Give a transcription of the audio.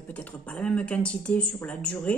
Peut-être pas la même quantité sur la durée.